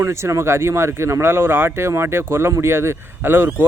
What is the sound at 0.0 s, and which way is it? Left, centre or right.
Speech, right.